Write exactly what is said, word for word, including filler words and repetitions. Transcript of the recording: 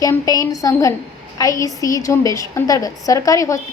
Campaign સઘન IEC ઝુંબેશ અંતર્ગત સરકારી હોસ્પિટલ.